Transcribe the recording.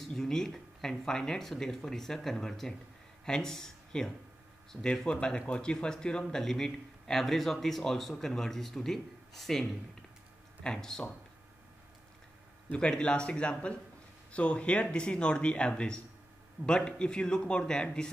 Unique and finite, so therefore it's a convergent. Hence here, so therefore by the Cauchy first theorem, the limit average of this also converges to the same limit, and so on. Look at the last example. So here this is not the average, but if you look about that, this